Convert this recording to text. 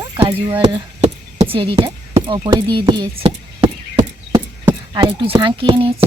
কাজু আর চেরিটা ওপরে দিয়ে দিয়েছি, আর একটু ঝাঁকিয়ে নিয়েছি।